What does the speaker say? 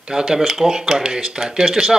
Tää on tämmöistä kokkareista. Et tietysti saa.